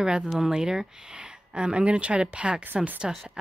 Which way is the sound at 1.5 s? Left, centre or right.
Right.